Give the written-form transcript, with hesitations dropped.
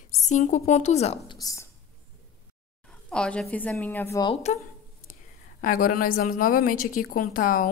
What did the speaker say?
5 pontos altos. Ó, já fiz a minha volta. Agora, nós vamos novamente aqui contar.